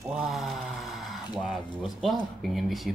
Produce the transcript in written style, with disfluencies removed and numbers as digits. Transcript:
Wah, bagus. Wah, pengen di situ.